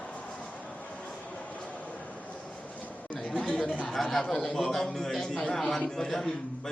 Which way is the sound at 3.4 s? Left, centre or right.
Left.